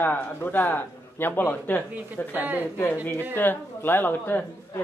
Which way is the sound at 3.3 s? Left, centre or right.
Left.